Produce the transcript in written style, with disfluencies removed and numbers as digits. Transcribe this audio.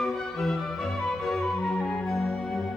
(no speech)